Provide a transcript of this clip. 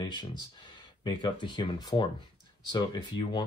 Make up the human form. So if you want